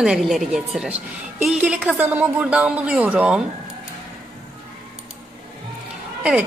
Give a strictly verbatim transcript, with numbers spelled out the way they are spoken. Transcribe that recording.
Önerileri getirir. İlgili kazanımı buradan buluyorum. Evet.